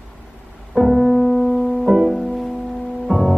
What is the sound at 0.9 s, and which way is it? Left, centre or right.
Music, centre.